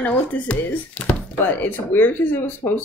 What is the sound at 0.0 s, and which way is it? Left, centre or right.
Speech, centre.